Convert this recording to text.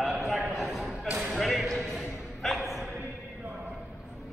Ready? Fence.